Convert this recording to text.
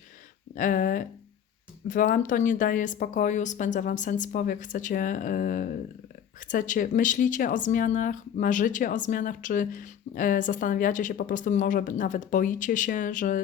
Wam to nie daje spokoju, spędza Wam sen z powiek, chcecie, myślicie o zmianach, marzycie o zmianach, czy zastanawiacie się po prostu, może nawet boicie się, że